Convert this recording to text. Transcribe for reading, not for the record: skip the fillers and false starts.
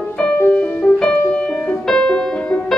(no speech)